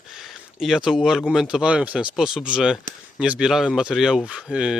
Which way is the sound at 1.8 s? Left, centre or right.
Right.